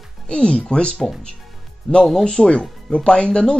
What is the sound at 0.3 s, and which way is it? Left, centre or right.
Speech, left.